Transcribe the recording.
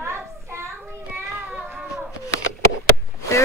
Stop selling out.